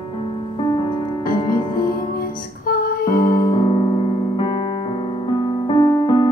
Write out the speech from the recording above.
Everything is quiet.